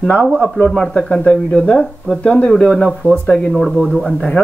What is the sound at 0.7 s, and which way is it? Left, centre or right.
Speech, centre.